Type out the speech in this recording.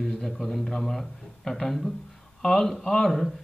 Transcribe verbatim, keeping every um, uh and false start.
Use the Kodandarama data handbook all or.